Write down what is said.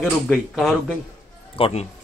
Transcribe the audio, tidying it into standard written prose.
रुक गई, कहाँ रुक गई? कॉटन।